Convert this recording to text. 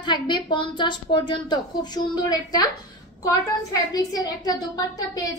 থাকবে 50 পর্যন্ত। খুব সুন্দর একটা কটন ফ্যাব্রিক্সের একটা দোপাট্টা পেয়ে।